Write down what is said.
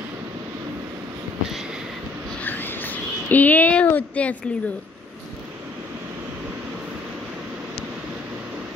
ये होते असली दोस्त।